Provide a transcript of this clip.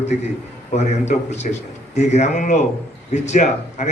అభివృద్ధికి వారు ఎంతో కృషి చేశారు. ఈ గ్రామంలో విద్య అనే